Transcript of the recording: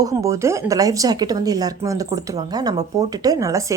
போகும்போது இந்த life jacket வந்து எல்லாருக்குமே வந்து கொடுத்துருவாங்க. நம்ம போட்டுட்டு நல்லா.